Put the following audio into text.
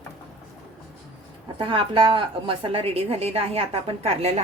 आता हा आपला मसाला रेडी झालेला आहे. आता आपण कारल्याला.